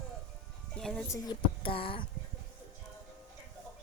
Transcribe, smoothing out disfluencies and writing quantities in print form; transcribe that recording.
เดี๋ยวเราจะหยิบปากกา